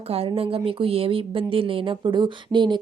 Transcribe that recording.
కారణంగా మీకు ఏ ఇబ్బంది లేనప్పుడు నేను.